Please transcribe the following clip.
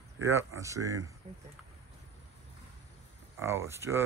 Yep, I see him. Right there. I was just.